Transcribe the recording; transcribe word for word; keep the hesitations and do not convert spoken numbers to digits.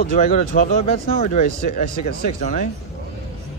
Do I go to twelve dollar bets now, or do I stick, I stick at six, don't I?